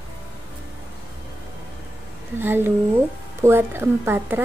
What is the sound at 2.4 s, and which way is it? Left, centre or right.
A woman's voice, centre.